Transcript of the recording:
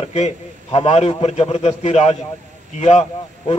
करके हमारे ऊपर जबरदस्ती राज किया और।